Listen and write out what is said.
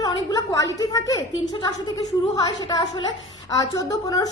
অনেকগুলো কোয়ালিটি থাকে, 300-400 থেকে শুরু হয়, সেটা আসলে 1400-1500।